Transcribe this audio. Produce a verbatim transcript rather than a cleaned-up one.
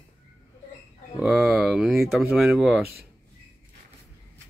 Wow, menghitam semua ini bos.